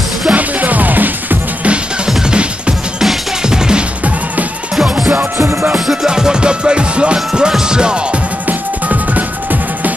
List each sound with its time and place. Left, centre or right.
0.3 s music: right
2.0 s music: centre
5.1 s music: right
5.9 s music: centre
8.5 s music: right